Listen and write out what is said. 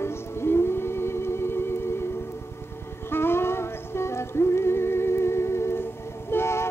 Hearts that through.